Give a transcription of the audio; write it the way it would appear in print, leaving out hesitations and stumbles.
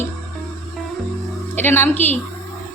এটা নাম কি?